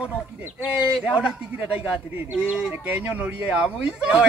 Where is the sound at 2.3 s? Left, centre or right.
Centre.